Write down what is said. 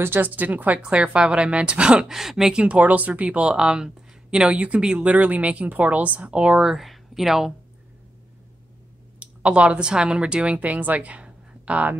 Was just didn't quite clarify what I meant about making portals for people. You know, you can be literally making portals, or, you know, a lot of the time when we're doing things like